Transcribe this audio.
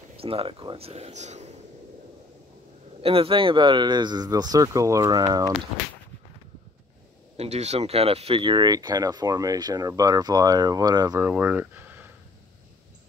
It's not a coincidence. And the thing about it is they'll circle around and do some kind of figure eight kind of formation or butterfly or whatever, where